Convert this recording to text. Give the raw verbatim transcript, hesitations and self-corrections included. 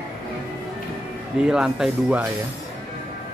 Di lantai dua ya.